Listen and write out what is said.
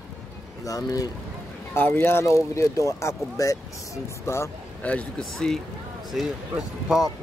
You know what I mean? Ariana over there doing aquabats and stuff. As you can see, that's the park.